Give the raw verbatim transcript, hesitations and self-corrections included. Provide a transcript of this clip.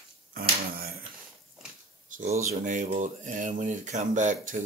All right, so those are enabled, and we need to come back to